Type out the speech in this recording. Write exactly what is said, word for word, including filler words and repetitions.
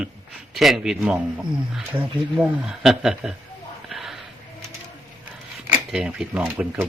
แท่งผิดหมอง อืมแทงผิดมอง แท่งผิดหมองเพิ่นก็